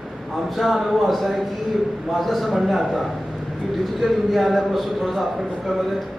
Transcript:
आमचा अनुभव असा आहे की माझं असं म्हणणं आहे आता की डिजिटल इंडिया आल्यापासून थोडंसं आपल्या डोक्यामध्ये.